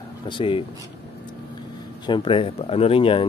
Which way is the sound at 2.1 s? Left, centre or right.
Centre.